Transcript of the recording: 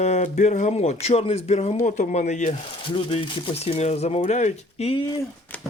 Бергамот. Чорний з бергамотом, у мене є люди, які постійно його замовляють. І.